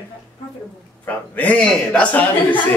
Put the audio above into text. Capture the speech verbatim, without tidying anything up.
Profitable. Pro- Man, that's how I need to say.